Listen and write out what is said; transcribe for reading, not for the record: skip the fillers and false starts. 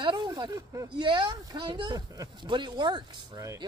Metal? Like, yeah, kinda, but it works. Right.